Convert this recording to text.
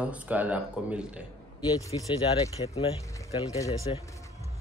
उसके बाद आपको मिलते हैं। ये फिर से जा रहे खेत में कल के जैसे।